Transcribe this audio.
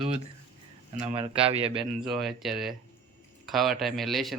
દૂધ. અને અમારે કાવ્યાબેન જો અત્યારે ખાવા ટાઈમે લેસન.